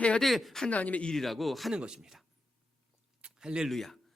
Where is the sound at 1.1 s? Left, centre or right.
Centre.